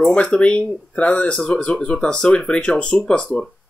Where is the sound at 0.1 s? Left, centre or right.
Centre.